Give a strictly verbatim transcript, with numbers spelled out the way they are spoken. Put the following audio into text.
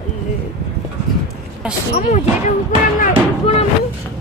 আম্মু, যেটার উপর আমরা উঠবো না আম্মু।